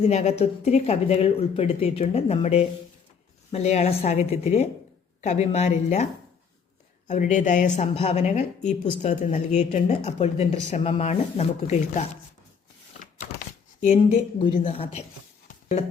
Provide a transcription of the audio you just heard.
ഇതിനകത്ത് ഒത്തിരി കവിതകൾ ഉൾപ്പെടുത്തിയിട്ടുണ്ട്. നമ്മുടെ മലയാള സാഹിത്യത്തിലെ കവിമാരെല്ലാം അവരുടേതായ സംഭാവനകൾ ഈ പുസ്തകത്തിൽ നൽകിയിട്ടുണ്ട്. അപ്പോൾ ഇതിന്റെ ശ്രമമാണ്, നമുക്ക് കേൾക്കാം. എന്റെ ഗുരുനാഥൻ.